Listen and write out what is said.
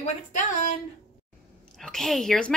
When it's done. Okay, here's my